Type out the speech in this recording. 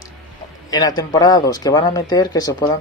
En la temporada 2 que van a meter que se puedan